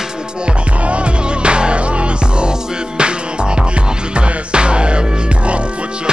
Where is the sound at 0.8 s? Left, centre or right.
Right.